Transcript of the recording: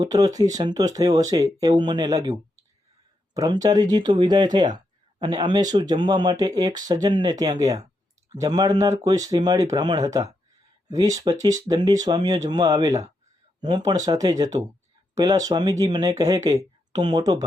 ઉત્તરોથી સંતોષ થયો હશે એવું મને લાગ્યું. બ્રહ્મચારીજી તો વિદાય થયા અને અમે શું જમવા માટે એક સજ્જનને ત્યાં ગયા. જમાડનાર કોઈ શ્રીમાળી બ્રાહ્મણ હતા. 20-25 દંડી સ્વામીઓ જમવા આવેલા. હું પણ સાથે જ હતો. પેલા સ્વામીજી મને કહે કે તું મોટો